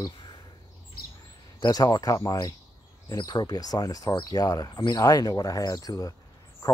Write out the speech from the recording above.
That's how I caught my inappropriate sinus tarchia. I mean, I didn't know what I had to the